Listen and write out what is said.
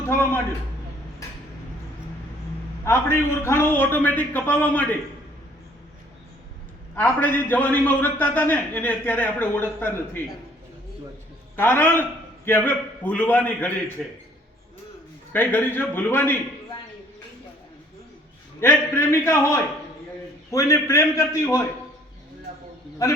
થવા માંડ્યું. આપણી ઓળખાણો ઓટોમેટિક કપાવા માંડી. આપણે જે જવાનીમાં ઓળખતા હતા ને, એને અત્યારે આપણે ઓળખતા નથી, કારણ કે હવે ભૂલવાની ઘડી છે. કઈ ઘડી છે? ભૂલવાની. એક પ્રેમિકા હોય, કોઈને પ્રેમ કરતી હોય અને